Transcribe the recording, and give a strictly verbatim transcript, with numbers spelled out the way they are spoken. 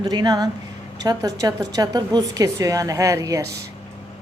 İnanın çatır çatır çatır buz kesiyor yani her yer.